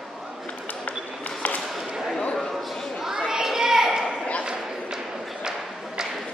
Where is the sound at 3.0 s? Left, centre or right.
Centre.